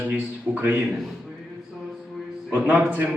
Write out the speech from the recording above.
України. Однак цим